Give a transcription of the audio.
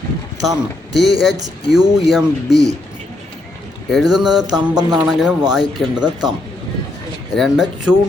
Thumb, THUMB. എഴുതുന്നത് തമ്പെന്നാണെങ്കിലും വായിക്കേണ്ടത് തം. രണ്ട്.